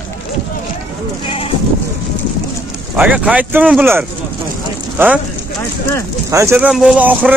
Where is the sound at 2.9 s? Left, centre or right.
Centre.